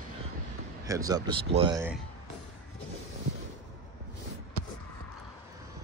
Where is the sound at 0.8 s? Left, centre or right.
Centre.